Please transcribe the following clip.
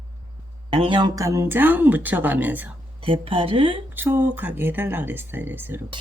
양념간장 묻혀가면서 대파를 촉촉하게 해달라 그랬어요. 그래서 이렇게.